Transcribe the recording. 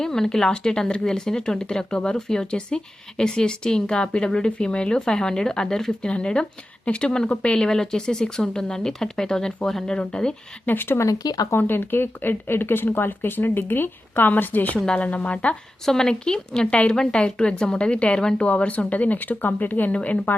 మనకి last date అందరికీ తెలిసిందే, 23 అక్టోబర్. ఫీ వచ్చేసి ఎస్సీ, ఎస్టీ ఇంకా PWD female 500, other 1500. Next మనకు పే లెవెల్ వచ్చేసి 6 ఉంటుందండి, 35,400 ఉంటుంది. నెక్స్ట్ మనకి అకౌంటెంట్కి education qualification degree commerce చేసి ఉండాలన్నమాట. సో మనకి tyre 1, tyre 2 exam ఉంటుంది. టైర్ 1 2 అవర్స్ ఉంటుంది. నెక్స్ట్ కంప్లీట్గా ఎన్ని పార్ట్స్?